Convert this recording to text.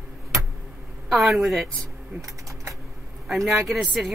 On with it. I'm not going to sit here.